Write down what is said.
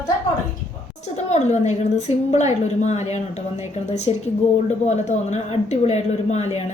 മോഡലിലേക്ക് പോകാം. ഫസ്റ്റത്തെ മോഡൽ വന്നേക്കുന്നത് സിമ്പിൾ ആയിട്ടുള്ള ഒരു മാലയാണ് കേട്ടോ വന്നേക്കുന്നത്. ശരിക്കും ഗോൾഡ് പോലെ തോന്നുന്ന അടിപൊളിയായിട്ടുള്ള ഒരു മാലയാണ്.